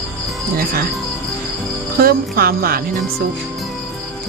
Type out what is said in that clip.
นี่นะคะ เพิ่มความหวานให้น้ำซุป